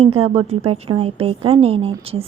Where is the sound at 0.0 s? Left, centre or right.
Right.